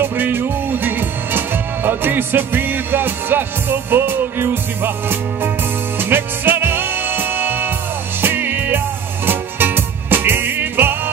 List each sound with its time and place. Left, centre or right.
0.0 s music: right